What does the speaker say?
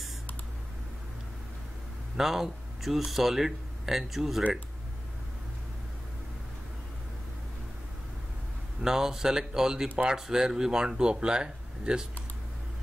Now choose solid and choose red. Now select all the parts where we want to apply. Just